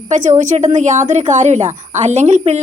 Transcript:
ഇപ്പം ചോദിച്ചിട്ടൊന്നും യാതൊരു കാര്യമില്ല. അല്ലെങ്കിൽ.